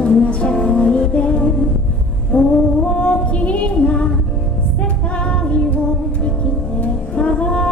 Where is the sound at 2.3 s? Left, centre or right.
Left.